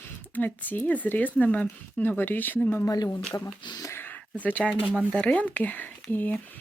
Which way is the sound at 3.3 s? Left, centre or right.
Left.